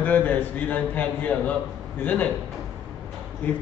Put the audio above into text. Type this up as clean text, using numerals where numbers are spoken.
There's VLAN 10 here or not, isn't it? If